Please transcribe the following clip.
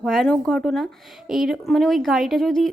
ভয়ানক ঘটনা। এই মানে ওই গাড়িটা যদি।